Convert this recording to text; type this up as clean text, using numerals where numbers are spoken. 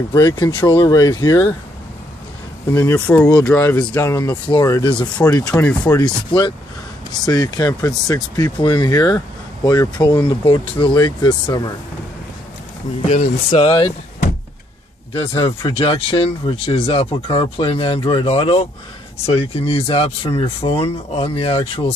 Brake controller right here, and then your four-wheel drive is down on the floor. It is a 40-20-40 split, so you can't put 6 people in here while you're pulling the boat to the lake this summer. When you get inside, it does have projection, which is Apple CarPlay and Android Auto, so you can use apps from your phone on the actual